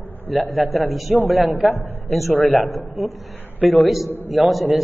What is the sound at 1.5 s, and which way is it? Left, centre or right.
Speech, right.